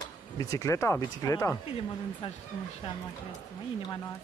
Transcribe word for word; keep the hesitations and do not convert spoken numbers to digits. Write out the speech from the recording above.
Bicicleta? Bicicleta? Cât de mărunțaș și frumușel, mă, Cristi, mă, inima noastră.